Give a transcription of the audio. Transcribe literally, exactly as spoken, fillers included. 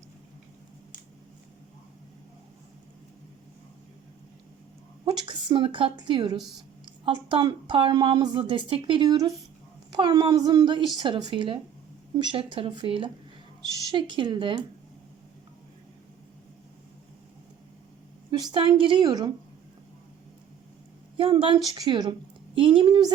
Uç kısmını katlıyoruz. Alttan parmağımızla destek veriyoruz. Parmağımızın da iç tarafıyla, yumuşak tarafıyla şu şekilde üstten giriyorum. Yandan çıkıyorum. İğnemin